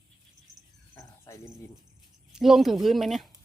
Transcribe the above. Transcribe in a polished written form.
ใส่ริม ลงถึงพื้นไหมเนี่ย